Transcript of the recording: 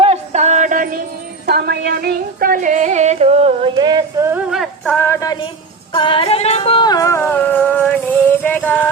వస్తాడని సమయం ఇంక లేదు, యేసు వస్తాడని కారణము నీవేగా.